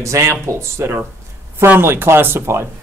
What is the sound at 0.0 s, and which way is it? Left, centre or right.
Speech, right.